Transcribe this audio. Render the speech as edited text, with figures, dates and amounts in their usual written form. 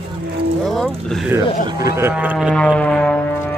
Hello? Yeah.